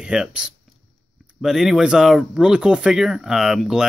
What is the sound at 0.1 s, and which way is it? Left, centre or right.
Speech, centre.